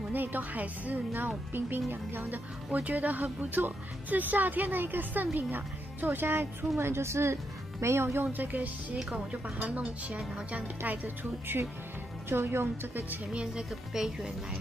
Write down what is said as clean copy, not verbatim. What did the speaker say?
内都还是那种冰冰凉凉的，我觉得很不错，是夏天的一个圣品啊。所以我现在出门就是没有用这个吸管，我就把它弄起来，然后这样带着出去，就用这个前面这个杯缘来。